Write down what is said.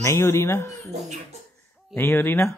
नहीं हो रही ना? नहीं हो रही ना?